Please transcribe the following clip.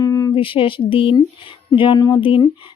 বিশেষ দিন, জন্মদিন।